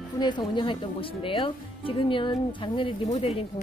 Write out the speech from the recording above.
군에서 운영했던 곳인데요. 지금은 작년에 리모델링.